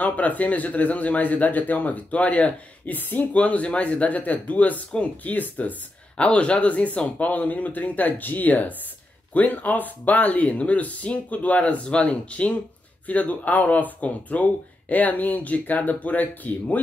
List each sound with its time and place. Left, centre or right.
0.0 s a man's voice: left